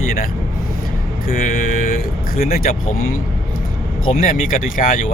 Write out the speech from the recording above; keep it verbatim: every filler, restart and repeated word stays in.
นะ คือคือเนื่องจากผม ผมเนี่ยมีกติกาอยู่